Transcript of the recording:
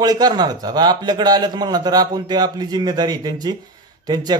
करणारच. आता आपल्याकडे आलं तर म्हणलं तर आपण ते आपली जिम्मेदारी त्यांची त्यांच्या.